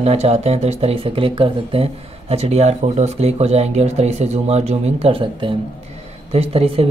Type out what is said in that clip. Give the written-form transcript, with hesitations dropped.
करना चाहते हैं तो इस तरीके से क्लिक कर सकते हैं। HDR photos click हो जाएंगे और इस तरीके से zoom out zoom in कर सकते हैं। तो इस तरीके से।